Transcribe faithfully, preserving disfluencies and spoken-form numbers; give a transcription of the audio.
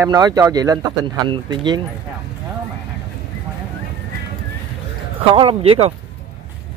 Em nói cho vậy lên tóc tình hành tự nhiên. Khó lắm viết không?